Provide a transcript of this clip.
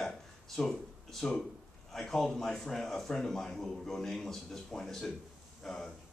So I called a friend of mine who will go nameless at this point. I said,